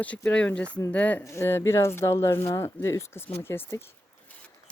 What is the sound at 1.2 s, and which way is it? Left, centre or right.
Speech, left.